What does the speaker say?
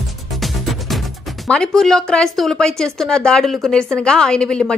మణిపూర్లో క్రైస్తవులపై చేస్తున్న దాడులకు నిరసనగా అయినవిల్లి.